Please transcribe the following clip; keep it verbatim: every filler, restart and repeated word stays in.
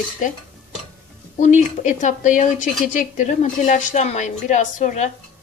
Un ilk etapta yağı çekecektir ama telaşlanmayın. Biraz sonra.